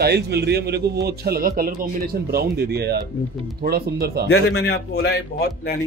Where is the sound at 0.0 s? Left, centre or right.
Right.